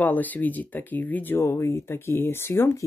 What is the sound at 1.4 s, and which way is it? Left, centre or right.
Speech, left.